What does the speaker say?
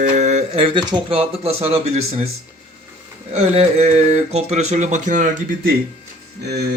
Evde çok rahatlıkla sarabilirsiniz. Öyle kompresörlü makineler gibi değil.